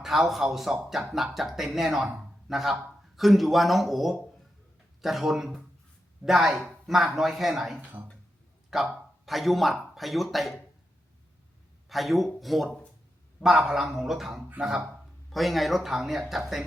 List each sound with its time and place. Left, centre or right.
0.0 s speech: centre
11.9 s speech: centre